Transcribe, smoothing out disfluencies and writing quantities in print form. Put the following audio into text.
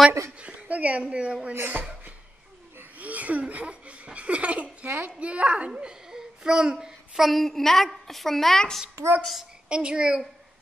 Look at him through that window. I can't get on. From Max, Brooks, and Drew.